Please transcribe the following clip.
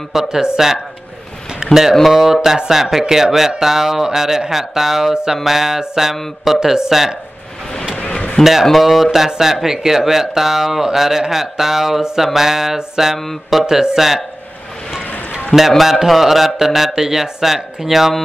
ពុទ្ធស្សៈ។ នមោតស្សៈភគវតោអរហតោសម្មាសម្ពុទ្ធស្សៈ។ នមោតស្សៈភគវតោអរហតោសម្មាសម្ពុទ្ធស្សៈ។ នមត្ថរតនតយសៈខ្ញុំ។